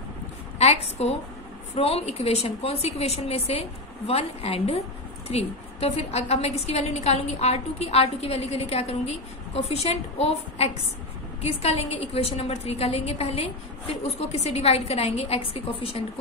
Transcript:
X को from equation, कौन सी equation में से, 1 एंड 3। तो फिर अब मैं किसकी वैल्यू निकालूंगी, R2 की। R2 की वैल्यू के लिए क्या करूंगी, coefficient of x किसका लेंगे, इक्वेशन नंबर 3 का लेंगे पहले, फिर उसको किससे डिवाइड कराएंगे, एक्स के कोफिशिएंट को।